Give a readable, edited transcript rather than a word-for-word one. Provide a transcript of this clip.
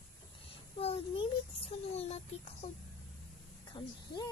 Well, maybe this one will not be cold. Come here.